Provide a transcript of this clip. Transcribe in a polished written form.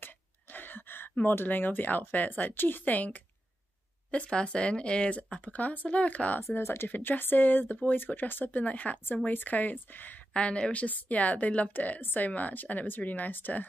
modelling of the outfits. Like, do you think this person is upper class or lower class? And there was like different dresses. The boys got dressed up in like hats and waistcoats, and it was just, yeah, they loved it so much, and it was really nice to